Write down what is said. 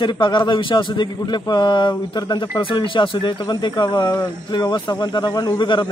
तरी पगाराचा विषय असू दे की कुठले इतर त्यांचा पर्सनल विषय असू दे, तर पण ते इथले व्यवस्थापन त्यांना पण उभे करत नाही.